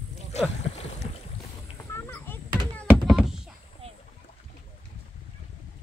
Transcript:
Mama, ik ben.